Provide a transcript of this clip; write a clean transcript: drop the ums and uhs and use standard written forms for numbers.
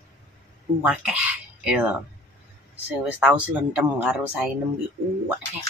Akeh ya. Sing wis tau slentem karo Sainem ki akeh.